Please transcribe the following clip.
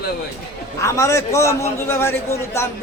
আমারে কয় মঞ্জু ব্যাপারী গরুর দাম।